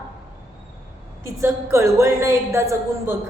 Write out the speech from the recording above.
तिचं कळवळणं एकदा जगून बघ.